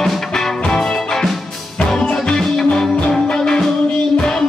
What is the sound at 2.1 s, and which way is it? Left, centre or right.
Music, centre.